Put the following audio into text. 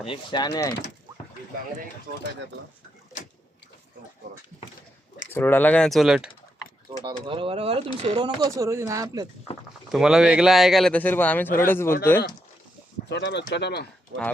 एक शाने आहे. चोरडाला काय चोलट? बरोबर बरोबर, तुम्ही सोडवू नको, सोडवू नाही आपल्यात. तुम्हाला वेगळं ऐकायला तसेल, पण आम्ही सरळच बोलतोय. छोटाला छोटाला.